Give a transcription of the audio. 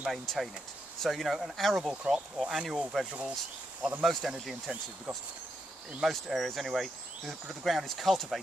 Maintain it. So, you know, an arable crop or annual vegetables are the most energy intensive because in most areas anyway, the ground is cultivated.